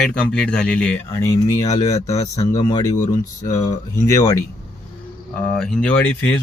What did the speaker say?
Ride complete झालेली आहे आणि मी आलोय आता संगमवाडीवरून हिंजेवाडी. हिंजेवाडी फेज.